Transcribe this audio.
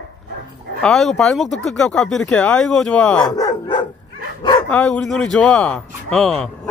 아이고, 발목도 끝까지 이렇게. 아이고, 좋아. 아이고, 우리 누룽지 좋아.